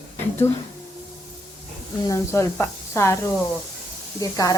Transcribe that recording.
ಇದು ಇನ್ನೊಂದು ಸ್ವಲ್ಪ ಸಾರುಗೆ ಖಾರ.